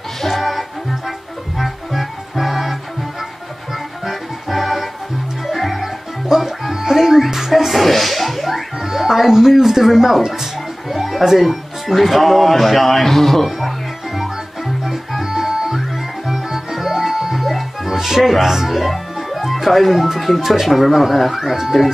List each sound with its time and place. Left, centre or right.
0.3 s music: centre
6.2 s music: centre
8.7 s speech: centre
10.3 s music: centre
11.3 s speech: centre
14.9 s music: centre
18.2 s speech: centre
19.3 s music: centre
19.7 s speech: centre